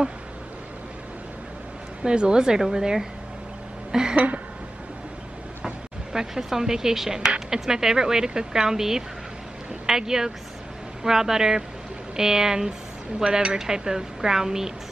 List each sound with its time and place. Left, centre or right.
2.0 s a woman's voice: right
6.1 s a woman's voice: centre